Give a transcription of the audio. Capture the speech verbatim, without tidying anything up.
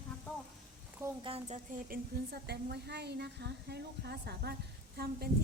นะคะก็โครงการจะเทเป็นพื้นสแตมป์ไว้ให้นะคะ ให้ลูกค้าสามารถทำเป็นที่